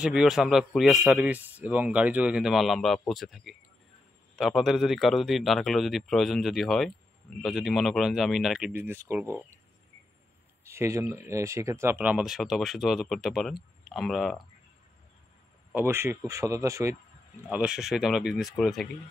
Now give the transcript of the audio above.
Viewers, আমরা courier service এবং গাড়ি যোগে কিন্তু মাল আমরা পৌঁছে থাকি। তো আপনাদের যদি কারো যদি নারকেলের যদি প্রয়োজন যদি হয় বা যদি মনে করেন যে আমি নারকেল বিজনেস করব, সেই জন্য সেক্ষেত্রে আপনারা আমাদের সাথে অবশ্যই যোগাযোগ করতে পারেন। আমরা অবশ্যই খুব সততার সহিত, আদর্শের সহিত আমরা বিজনেস করে থাকি।